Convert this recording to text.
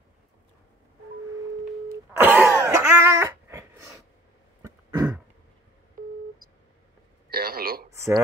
Ja, hallo?